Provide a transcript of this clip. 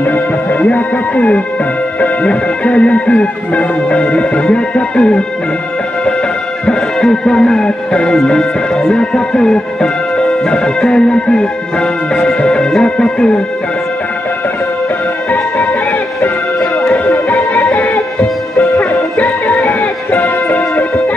Pasayakapusqa, llaqtachallanchisman ripuyakapusqa. Haku panachay pasayakapusqa, llaqtachallanchisman pasayakapusqa.